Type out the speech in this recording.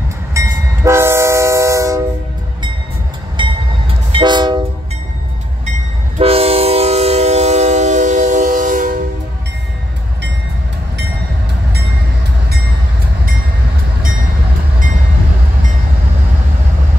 (no speech)